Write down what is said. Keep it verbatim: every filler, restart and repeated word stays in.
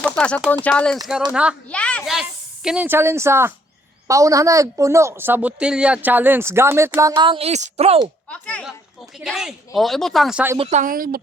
Punta sa ton challenge karon ha. Yes! Yes! Kining challenge sa paunahan na puno sa botelya challenge gamit lang ang straw. Okay. Okay. O ibutang sa ibutang ibutang.